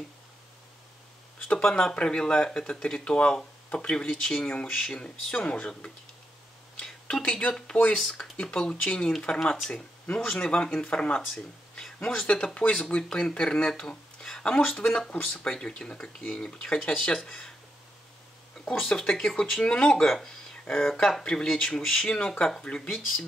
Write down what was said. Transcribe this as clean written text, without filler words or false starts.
Чтоб она провела этот ритуал по привлечению мужчины. Все может быть. Тут идет поиск и получение информации, нужной вам информации. Может, это поиск будет по интернету, а может, вы на курсы пойдете на какие-нибудь. Хотя сейчас курсов таких очень много, как привлечь мужчину, как влюбить себя.